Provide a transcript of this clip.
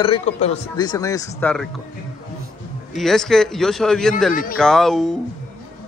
Rico, pero dicen ellos que está rico. Y es que yo soy bien delicado.